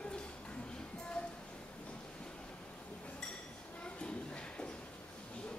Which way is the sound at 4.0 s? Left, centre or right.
Left.